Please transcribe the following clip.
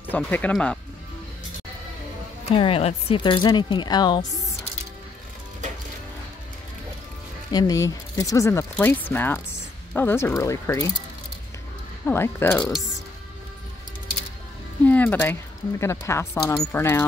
So I'm picking them up. All right, let's see if there's anything else in the, this was in the placemats. Oh, those are really pretty. I like those. Yeah, but I'm going to pass on them for now.